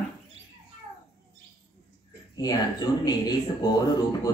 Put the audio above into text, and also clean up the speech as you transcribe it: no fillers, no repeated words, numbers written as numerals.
हे अर्जुन, मेरे इस गौर रूप को।